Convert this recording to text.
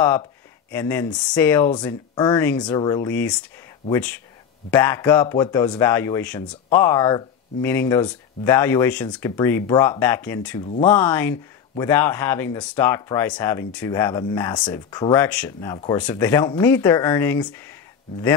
Up, and then sales and earnings are released, which back up what those valuations are, meaning those valuations could be brought back into line without having the stock price having to have a massive correction. Now, of course, if they don't meet their earnings, then